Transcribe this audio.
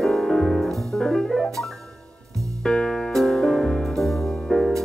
(no speech)